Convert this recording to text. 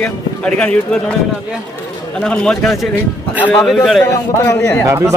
ᱟᱹᱰᱤ ᱜᱟᱱ ᱤᱭᱩᱴᱩᱵᱟᱨ ᱱᱚᱰᱮ ᱢᱮᱱᱟᱜ ᱯᱮᱭᱟ᱾ ᱚᱱᱟ ᱠᱷᱚᱱ ᱢᱚᱡᱽ ᱠᱟᱛᱷᱟ ᱪᱮᱫ ᱦᱩᱭ ᱫᱟᱲᱮᱭᱟᱜᱼᱟ?